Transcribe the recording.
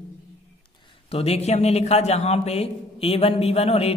तो देखिए हमने लिखा जहां पे a1 b1 और a